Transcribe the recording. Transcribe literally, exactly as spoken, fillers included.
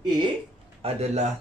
A adalah